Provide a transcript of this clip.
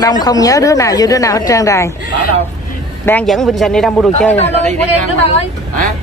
Đông không nhớ đứa nào vô đứa nào hết trơn rồi. Đang dẫn Vincent đi ra mua đồ chơi rồi. Hả?